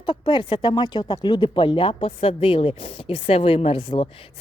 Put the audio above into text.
Так перця, та мать отак, люди поля посадили і все вимерзло.